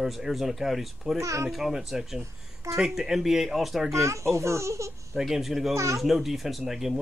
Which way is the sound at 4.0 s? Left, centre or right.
Right.